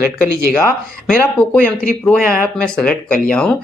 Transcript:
Select कर लीजिएगा। मेरा Poco M3 Pro है, यहाँ पे मैं सेलेक्ट कर लिया हूँ।